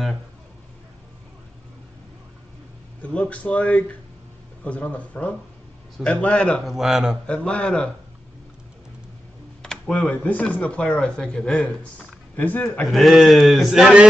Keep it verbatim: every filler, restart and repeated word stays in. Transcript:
There. It looks like, was it on the front? Says Atlanta. Atlanta. Atlanta. Wait, wait, this isn't the player I think it is. Is it? I It is. It